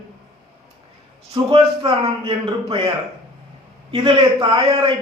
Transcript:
சுகஸ்தானம் என்று பெயர். இதிலே தாயாரை